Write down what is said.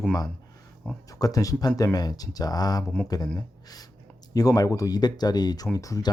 족같은 심판 때문에 진짜 못 먹게 됐네. 이거 말고도 200짜리 종이 두 장.